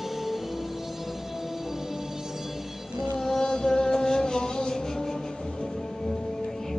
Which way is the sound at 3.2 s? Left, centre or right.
Centre.